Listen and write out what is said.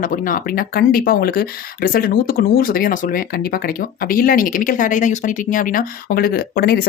போறீங்கன்னா அப்படின்னா கண்டிப்பாக உங்களுக்கு ரிசல்ட் 100க்கு 100% நான் சொல்லுவேன், கண்டிப்பாக கிடைக்கும். அப்படி இல்லை நீங்கள் chemical hair dye தான் யூஸ் பண்ணிட்டு இருக்கீங்க அப்படின்னா உங்களுக்கு உடனே ரிசல்ட்.